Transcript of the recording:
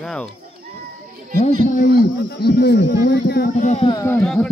कहाँ हो? मञ्चमा आई आफ्नो प्रमाणपत्र अथवा पुरस्कार।